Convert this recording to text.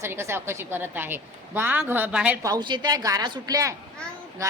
कसं कशी करत आहे. बाहेर पाऊस येत आहे, गारा सुटल्या आहे.